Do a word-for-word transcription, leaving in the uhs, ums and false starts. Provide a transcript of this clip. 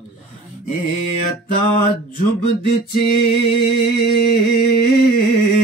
اے تعجب دچی۔